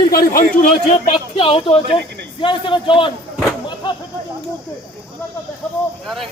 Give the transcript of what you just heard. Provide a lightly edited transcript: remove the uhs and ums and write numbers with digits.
গাড়ি ভাঙচুর হয়েছে, প্রার্থী আহত হয়েছে, সিআইএসএফ এর জওয়ান মাথা ফেটেছে। এই মুহূর্তে আমরা দেখাবো।